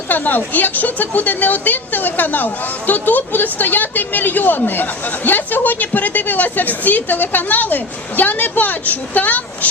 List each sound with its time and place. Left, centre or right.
0.1 s speech: left